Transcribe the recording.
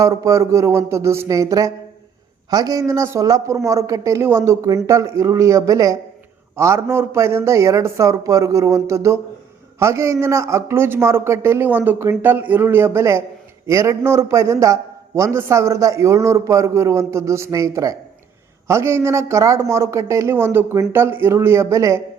ರೂಪಾಯಿವರೆಗೂ ಇರುವಂಥದ್ದು ಸ್ನೇಹಿತರೆ. ಹಾಗೆ ಇಂದಿನ ಸೊಲ್ಲಾಪುರ ಮಾರುಕಟ್ಟೆಯಲ್ಲಿ ಒಂದು ಕ್ವಿಂಟಲ್ ಈರುಳ್ಳಿಯ ಬೆಲೆ 600 ರೂಪಾಯಿದಿಂದ 2000 ರೂಪಾಯಿವರೆಗೂ ಇರುವಂಥದ್ದು. ಹಾಗೆ ಇಂದಿನ ಅಕ್ಲೂಜ್ ಮಾರುಕಟ್ಟೆಯಲ್ಲಿ ಒಂದು ಕ್ವಿಂಟಲ್ ಈರುಳ್ಳಿಯ ಬೆಲೆ 200 ರೂಪಾಯಿದಿಂದ 1700 ರೂಪಾಯಿವರೆಗೂ ಇರುವಂಥದ್ದು ಸ್ನೇಹಿತರೆ. ಹಾಗೆ ಇಂದಿನ ಕರಾಡ್ ಮಾರುಕಟ್ಟೆಯಲ್ಲಿ ಒಂದು ಕ್ವಿಂಟಲ್ ಈರುಳ್ಳಿಯ ಬೆಲೆ.